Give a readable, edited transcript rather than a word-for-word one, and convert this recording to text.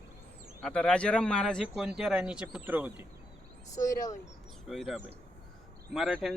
आता राजाराम महाराज हे कोणत्या राणीचे पुत्र होते? सोयराबाई. सोयराबाई. मराठ्यां.